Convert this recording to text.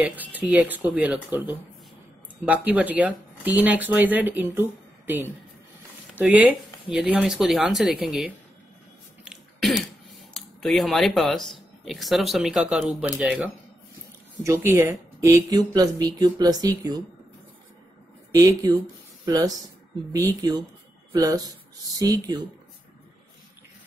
X 3x को भी अलग कर दो, बाकी बच गया 3xyz into 3। तो ये यदि हम इसको ध्यान से देखेंगे तो ये हमारे पास एक सर्वसमिका का रूप बन जाएगा, जो कि है a cube plus b cube plus c cube, a cube plus b cube plus c cube।